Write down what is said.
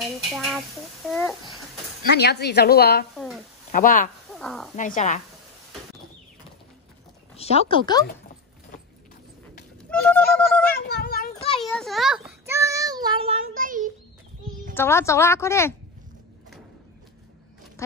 那你要自己走路哦，嗯，好不好？哦。那你下来。小狗狗。以前我看汪汪队的时候，就是汪汪队。走了走了，快点。他。